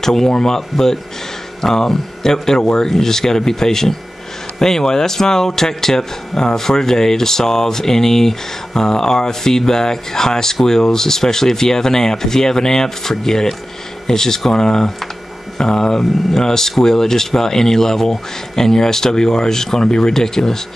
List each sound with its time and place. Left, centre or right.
0.0 s speech: centre
16.0 s speech: centre